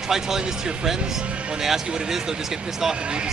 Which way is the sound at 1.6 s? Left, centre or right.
Centre.